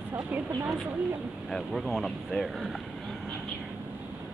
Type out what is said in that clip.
Selfie at the mausoleum. We're going up there.